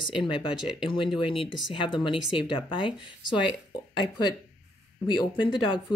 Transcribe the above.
In my budget, and when do I need to have the money saved up by? So I put, we opened the dog food.